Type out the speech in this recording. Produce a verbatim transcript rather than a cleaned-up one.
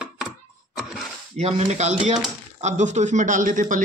ये हमने निकाल दिया। अब दोस्तों इसमें डाल देते पलेट।